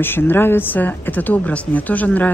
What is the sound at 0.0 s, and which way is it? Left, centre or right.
Speech, centre.